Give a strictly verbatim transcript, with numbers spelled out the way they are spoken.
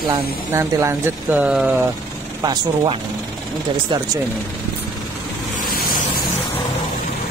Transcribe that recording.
Lan- nanti lanjut ke Pasuruan. Ini dari Sidoarjo ini.